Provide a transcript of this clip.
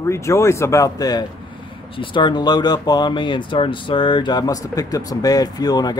Rejoice about that. She's starting to load up on me and starting to surge. I must have picked up some bad fuel and I